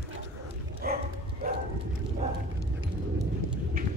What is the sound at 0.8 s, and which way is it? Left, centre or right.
Dog, right.